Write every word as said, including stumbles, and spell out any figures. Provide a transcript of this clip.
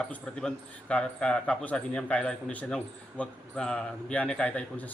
कापूस प्रतिबंध का, का कापूस अधिनियम कायदा एकोणीसशे नऊ व अ, बियाणे कायदा एकोणीसशे.